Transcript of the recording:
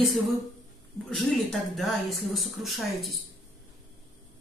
Если вы жили тогда, если вы сокрушаетесь.